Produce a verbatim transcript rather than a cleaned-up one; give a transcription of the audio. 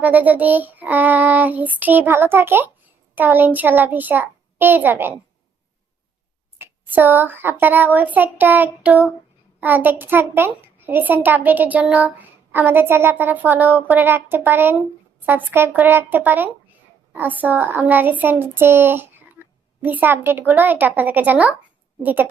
আপনাদের যদি হিস্ট্রি ভালো থাকে, তাহলে ইনশাল্লাহ ভিসা পেয়ে যাবেন। সো আপনারা ওয়েবসাইটটা একটু দেখতে থাকবেন রিসেন্ট আপডেটের জন্য। আমাদের চাইলে আপনারা ফলো করে রাখতে পারেন, সাবস্ক্রাইব করে রাখতে পারেন। সো আমরা রিসেন্ট যে ভিসা আপডেটগুলো, এটা আপনাদেরকে যেন দিতে।